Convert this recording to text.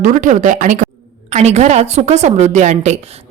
दूर ठेवते आणि घरात सुख समृद्धी आणते.